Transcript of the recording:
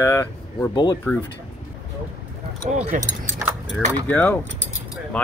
We're bulletproofed. Okay. There we go.